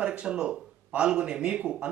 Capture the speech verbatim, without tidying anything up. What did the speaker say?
పరీక్షల్లో పాల్గొనే మీకు.